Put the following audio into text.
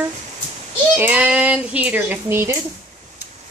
And heater if needed.